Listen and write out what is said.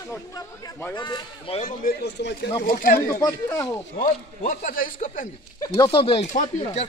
O maior momento que nós estamos aqui é Não, pode tirar a roupa. Pode fazer isso que eu permito. E eu também, pode tirar.